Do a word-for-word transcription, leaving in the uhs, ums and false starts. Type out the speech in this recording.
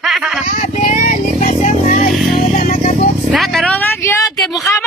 Abe, ni Pasong ay, wala makabok. Na, tarong gyud kay mukha.